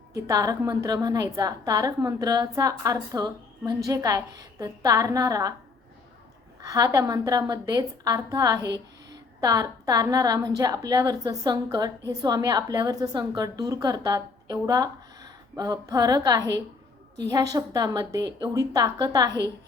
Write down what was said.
की तारक मंत्र म्हणायचा. तारक मंत्राचा अर्थ म्हणजे काय, तर तारणारा हा त्या मंत्रामध्येच अर्थ आहे. तारणारा म्हणजे आपल्यावरचं संकट, हे स्वामी आपल्यावरचं संकट दूर करतात. एवढा फरक आहे की ह्या शब्दामध्ये एवढी ताकद आहे.